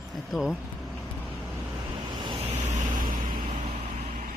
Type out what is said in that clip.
Ito oh.